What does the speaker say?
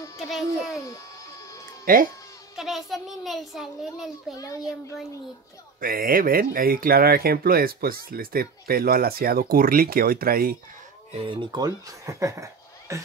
Crecen. ¿Eh? Crecen y le salen el pelo bien bonito. Ven, ahí claro ejemplo es pues este pelo alaciado curly que hoy trae Nicole.